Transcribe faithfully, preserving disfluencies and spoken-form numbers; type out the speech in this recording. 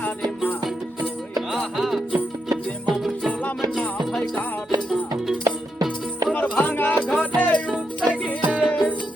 মানুষ হইলাম, নিজে মানুষ হলাম না ভাই কারে মানুষ। আমার ভাঙা ঘরে উঠতে গিয়ে।